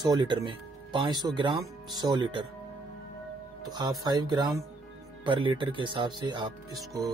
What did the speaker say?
100 litre में 500 ग्राम 100 litre, तो आप 5 ग्राम पर लीटर के हिसाब से आप इसको।